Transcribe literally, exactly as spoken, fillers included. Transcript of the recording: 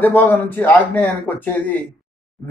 మధ్య భాగం నుంచి ఆగ్నేయానికి వచ్చేది.